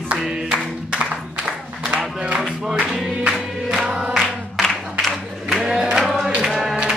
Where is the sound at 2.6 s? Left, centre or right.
Centre.